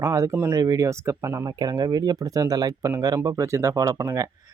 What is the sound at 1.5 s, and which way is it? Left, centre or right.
Speech, right.